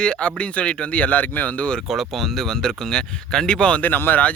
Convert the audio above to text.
அப்படின்னு சொல்லிட்டு வந்து எல்லாருக்குமே வந்து ஒரு குழப்பம் வந்து வந்திருக்குங்க. கண்டிப்பாக வந்து நம்ம ராஜ.